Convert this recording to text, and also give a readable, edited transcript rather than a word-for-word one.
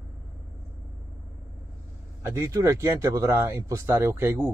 Addirittura il cliente potrà impostare OK Google.